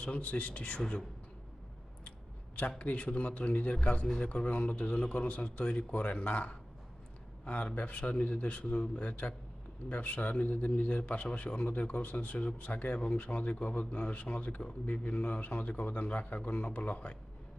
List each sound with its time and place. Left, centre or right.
0.0 s a man's voice: left
0.8 s a woman's voice: centre
2.6 s a man's voice: left